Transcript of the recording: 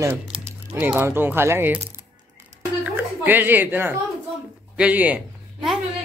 नहीं काम तो खा लेंगे। कैसी है इतना? कैसी है?